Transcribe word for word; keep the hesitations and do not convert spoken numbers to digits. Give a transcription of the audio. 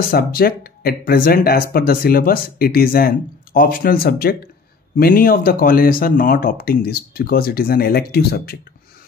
Subject at present, as per the syllabus, it is an optional subject. Many of the colleges are not opting this because it is an elective subject.